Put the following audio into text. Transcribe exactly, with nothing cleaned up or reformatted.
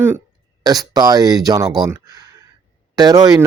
স্থায়ী জনগণ। তেরোই।